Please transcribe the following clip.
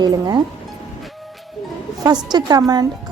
கேளுங்க. First comment.